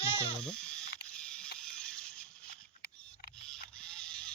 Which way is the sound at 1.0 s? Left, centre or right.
Centre.